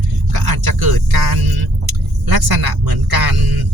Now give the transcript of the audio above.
ก็อาจจะเกิดการ ลักษณะเหมือนการ